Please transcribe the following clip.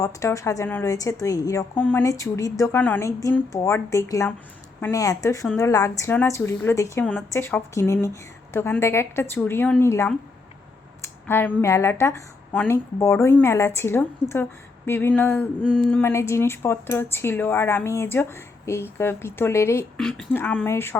রথটাও সাজানো রয়েছে। তো এইরকম মানে চুড়ির দোকান অনেক দিন পর দেখলাম, মানে এত সুন্দর লাগছিল না চুড়িগুলো দেখে মনে হচ্ছে সব কিনে নিই। তো ওখান থেকে একটা চুড়িও নিলাম। আর মেলাটা অনেক বড়ই মেলা ছিল, তো বিভিন্ন মানে জিনিসপত্র ছিল। আর আমি এই যে এই পিতলের এই আমের।